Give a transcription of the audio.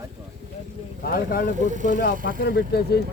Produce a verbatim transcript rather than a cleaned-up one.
కాళ్ళ కాళ్ళు కొట్టుకొని ఆ పక్కన పెట్టేసి.